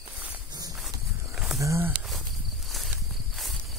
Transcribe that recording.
Voilà.